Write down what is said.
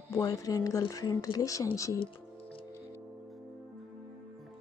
Boyfriend girlfriend relationship.